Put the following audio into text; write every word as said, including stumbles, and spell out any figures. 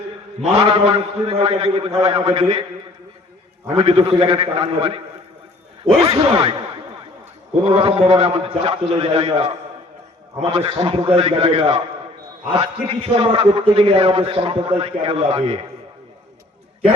মারা যায় মুসলিম ভাই তাকে বলছে, ভাই আমাকে দে, আমি দুটো সিগারেট টান মারি। ওই সময় কোন রকম ভাবে আমাদের জাত চলে যায় না, আমাদের সাম্প্রদায়িক লাগে না। আজকে কিছু আমরা করতে গেলে আমাদের সাম্প্রদায়িক কেন লাগে?